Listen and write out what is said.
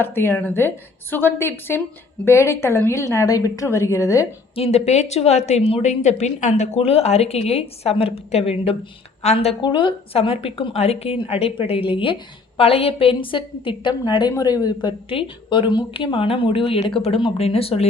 பேச்சுவார்த்தையானது சுகன்தீப் சிங் பேடி தலைமையில் நடைபெற்று வருகிறது. இந்த பேச்சுவார்த்தை முடிந்த பின் அந்த குழு அறிக்கையை சமர்ப்பிக்க வேண்டும். அந்த குழு சமர்ப்பிக்கும் அறிக்கையின் அடிப்படையிலேயே பழைய பென்ஷன் திட்டம் நடைமுறை பற்றி ஒரு முக்கியமான முடிவு எடுக்கப்படும் அப்படின்னு சொல்லி.